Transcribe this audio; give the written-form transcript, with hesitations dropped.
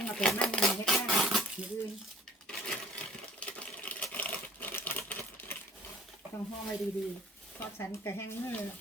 เอาไปมั่นในเฮ็ดงานมื้ออื่น ต้องห่อไว้ดีๆเพราะฉันก็แห้งมือ